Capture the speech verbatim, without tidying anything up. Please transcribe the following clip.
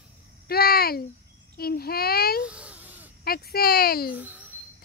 Twelve. Inhale, exhale.